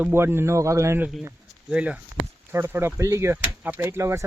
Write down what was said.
બોર્ડને નવો કાગળ જોઈ લો, થોડો થોડો પલ્લી ગયો. આપણે એટલો વરસાદ.